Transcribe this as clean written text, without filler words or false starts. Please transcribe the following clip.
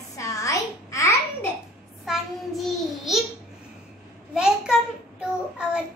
Sai and Sanjeev. Welcome to our